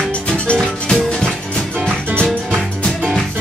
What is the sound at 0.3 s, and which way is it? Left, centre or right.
Music, left.